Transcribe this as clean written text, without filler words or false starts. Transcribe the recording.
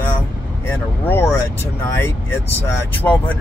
In Aurora tonight. It's 1,200.